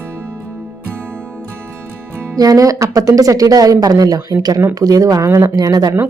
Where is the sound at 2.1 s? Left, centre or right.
Right.